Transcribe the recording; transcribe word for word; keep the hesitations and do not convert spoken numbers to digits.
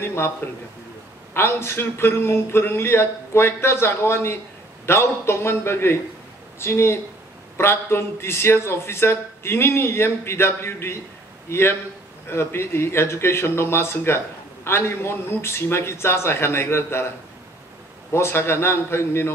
মা ফোরোংখা। আং फोरोंमुं फोरोंलिया কয়েকটা জায়গানি ডাউট দংমান বাগै চিনি প্রাক্তন TCS officer তিনিনি EM PWD EM education no মা সোংখা আনি mo note সিমাকি চা চাখা নাইগ্রা দ্বারা ব সাকা না আং ফাই।